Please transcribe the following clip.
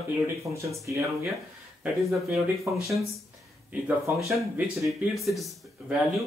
Periodic functions clear हो गया। That is the periodic functions is the function which repeats its value.